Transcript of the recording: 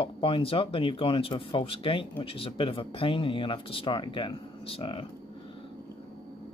Binds up, then you've gone into a false gate, which is a bit of a pain, and you're going to have to start again. So.